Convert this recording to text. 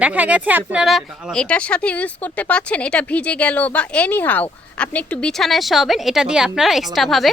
দেখা গেছে আপনারা এটার সাথে ইউজ করতে পারছেন, এটা ভিজে গেল বা এনিহাউ আপনি একটু বিছানায় শোবেন, এটা দিয়ে আপনারা এক্সট্রাভাবে।